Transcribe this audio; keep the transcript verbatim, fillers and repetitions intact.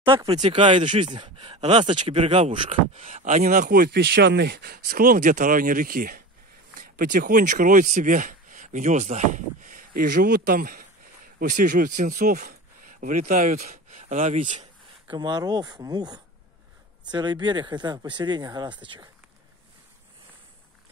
Так протекает жизнь ласточки береговушек. Они находят песчаный склон где-то в районе реки, потихонечку роют себе гнезда. И живут там, высиживают птенцов, влетают ловить комаров, мух. Целый берег — это поселение ласточек.